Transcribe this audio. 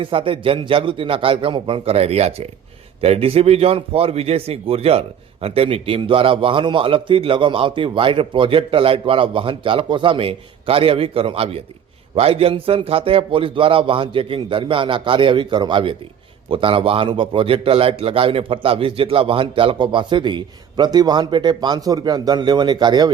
સાથે જનજાગૃતિના કાર્યક્રમો પણ કરાઈ રહ્યા છે. ત્યારે ડીસીપી ઝોન 4 વિજયસિંહ ગુર્જર અને તેમની ટીમ દ્વારા વાહનોમાં અલગથી જ લગાવવામાં આવતી વ્હાઇટ પ્રોજેક્ટર લાઇટવાળા વાહન ચાલકો સામે કાર્યવાહી કરવામાં આવી હતી. વાય જંકશન ખાતે પોલીસ દ્વારા વાહન ચેકિંગ દરમિયાન આ કાર્યવાહી કરવામાં આવી હતી. પોતાના વાહન ઉપર પ્રોજેક્ટર લાઇટ લગાવીને ફરતા 20 જેટલા વાહન ચાલકો પાસેથી પ્રતિ વાહન પેટે 500 રૂપિયાનો દંડ લેવાની કાર્યવાહી.